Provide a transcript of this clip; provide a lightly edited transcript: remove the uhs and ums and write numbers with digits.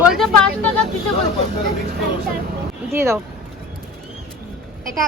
বলছে 5 টাকা দিতে বলছে, দিয়ে দাও। এটা।